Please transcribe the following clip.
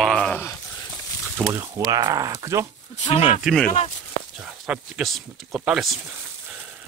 와, 저 보세요. 와, 그죠? 뒷면에도. 자, 사진 찍겠습니다. 찍고 따겠습니다.